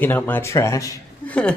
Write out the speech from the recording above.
Taking out my trash.